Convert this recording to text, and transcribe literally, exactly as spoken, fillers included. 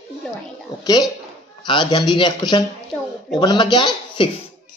Blue आएगा। Okay, आज ध्यान दीजिए next question. Open number क्या है? सिक्स।